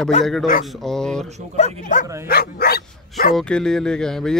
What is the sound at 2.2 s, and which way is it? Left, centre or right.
Speech, left.